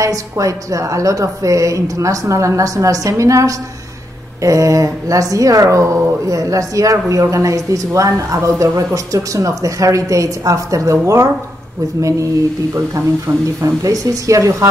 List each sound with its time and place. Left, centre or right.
0.0 s speech: right
13.6 s speech: right